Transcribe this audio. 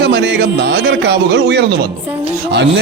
അനേകം നാഗർകാവുകൾ ഉയർന്നു വന്നു. അങ്ങനെ.